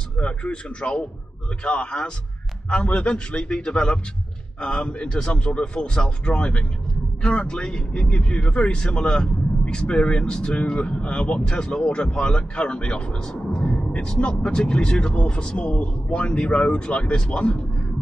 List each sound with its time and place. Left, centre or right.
0.2 s speech: left
13.3 s a sound: centre
14.4 s speech: centre